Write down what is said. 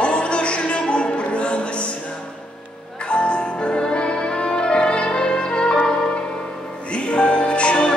До шлюбу вбралася калина. І вчора.